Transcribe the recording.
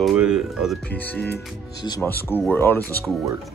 Go with it, other PC. This is my schoolwork. Oh, this is schoolwork.